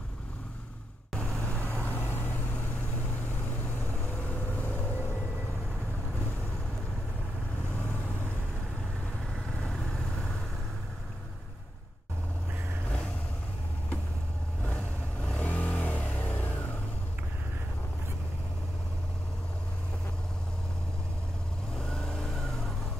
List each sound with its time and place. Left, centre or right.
1.1 s vehicle: centre
1.6 s vehicle: left
3.8 s vehicle: left
14.6 s vehicle: left
21.7 s vehicle: centre